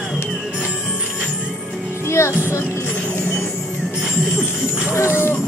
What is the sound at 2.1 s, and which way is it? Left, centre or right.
Music, left.